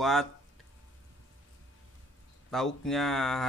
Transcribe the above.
Buat lauknya.